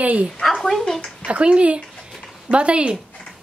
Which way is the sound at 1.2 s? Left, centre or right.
Right.